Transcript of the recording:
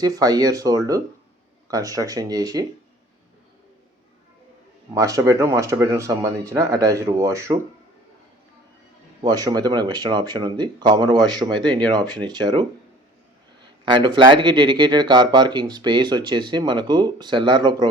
5 years old construction చేసి. Master bedroom, master bedroom సంబంధించిన attached washroom. Washroom అయితే మనకు వెస్టర్న్ ఆప్షన్ ఉంది. కామన్ వాష్రూమ్ అయితే ఇండియన్ ఆప్షన్ ఇచ్చారు. అండ్ ఫ్లాట్కి dedicated car parking space వచ్చేసి మనకు సెల్లార్లో.